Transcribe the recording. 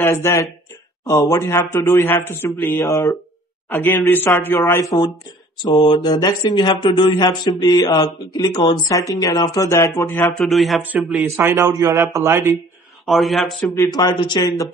As that, what you have to do, you have to simply again restart your iPhone. So the next thing you have to do, you have to simply click on setting, and after that what you have to do, you have to simply sign out your Apple ID, or you have to simply try to change the